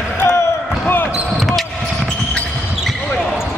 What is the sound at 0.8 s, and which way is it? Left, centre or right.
Basketball bounce, left.